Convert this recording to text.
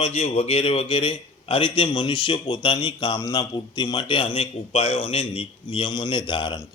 જઈએ વગેરે વગેરે. આ રીતે મનુષ્ય પોતાની કામના પૂર્તિ માટે અનેક ઉપાયો અને નિયમોને ધારણ.